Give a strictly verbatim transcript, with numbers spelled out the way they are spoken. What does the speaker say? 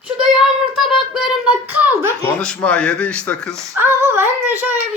Şurada yağmur tabaklarında kaldı. Konuşma, yedi işte kız. Ama baba hem de şöyle bir